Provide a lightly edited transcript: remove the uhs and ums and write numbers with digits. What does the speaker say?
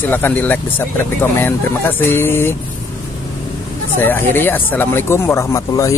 Silakan di like, di subscribe, di komen. Terima kasih. Saya akhiri, assalamualaikum warahmatullahi.